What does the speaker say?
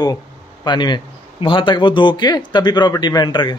वो पानी में, वहां तक वो धो के तभी प्रॉपर्टी में एंटर।